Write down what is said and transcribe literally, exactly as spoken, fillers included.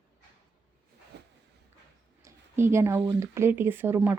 ಈಗ ನಾವು ಒಂದು ಪ್ಲೇಟಿಗೆ ಸರ್ವ್.